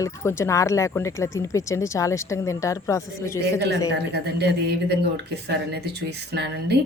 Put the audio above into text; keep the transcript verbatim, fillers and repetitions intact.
కొంచెం నార లేకుండా ఇట్లా తినిపించండి, చాలా ఇష్టంగా తింటారు. ప్రాసెస్లో చూస్తే అంటారు కదండి, అది ఏ విధంగా ఉడికిస్తారు అనేది చూపిస్తున్నానండి.